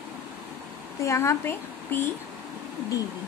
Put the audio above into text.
तो यहाँ पे P dV।